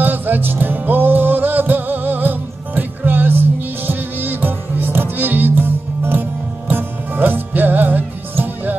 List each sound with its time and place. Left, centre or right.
0.0 s music: right